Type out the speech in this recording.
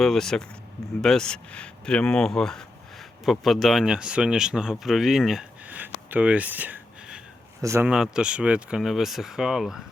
Без прямого попадання сонячного проміння, тобто занадто швидко не висихало.